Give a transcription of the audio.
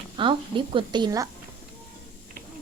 เอาดิฟกดตีนละ